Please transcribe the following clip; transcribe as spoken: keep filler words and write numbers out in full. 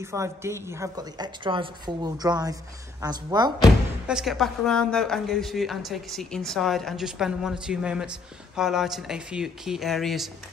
five D, you have got the xDrive four-wheel drive as well. Let's get back around though and go through and take a seat inside and just spend one or two moments highlighting a few key areas.